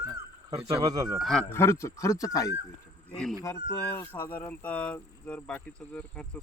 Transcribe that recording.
खर्च वजा जातो. हा, खर्च काय येतो याच्यामध्ये हे खर्च साधारणतः जर बाकीचा जर खर्च.